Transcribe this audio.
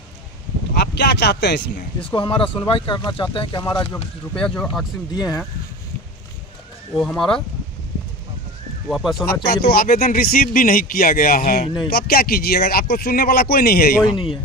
तो आप क्या चाहते हैं इसमें? इसको हमारा सुनवाई करना चाहते हैं कि हमारा जो रुपया जो आक्सिम दिए हैं वो हमारा वापस होना चाहिए। तो आवेदन रिसीव भी नहीं किया गया है, नहीं। तो आप क्या कीजिएगा? आपको सुनने वाला कोई नहीं है। कोई नहीं है।